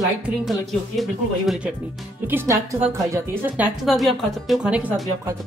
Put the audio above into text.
Light green colour की होती है, बिल्कुल वही वाली चटनी जो कि स्नैक्स के साथ खाई जाती है। इसे स्नैक्स के साथ भी आप खा सकते हो, खाने के साथ भी आप खा सकते हो।